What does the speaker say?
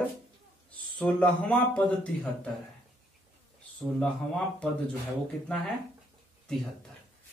16वां पद 73 है, 16वां पद जो है वो कितना है, 73।